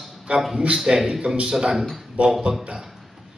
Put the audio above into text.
Cap misteri que amb Satan vol pactar.